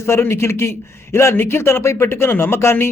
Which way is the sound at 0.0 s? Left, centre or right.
Left.